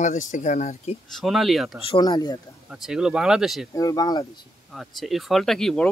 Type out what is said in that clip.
বাংলাদেশ থেকে আনা আর কি। সোনালি আতা। সোনালি আতা। আচ্ছা, এগুলো বাংলাদেশের? এগুলো বাংলাদেশে। আচ্ছা, এর ফলটা কি বড়?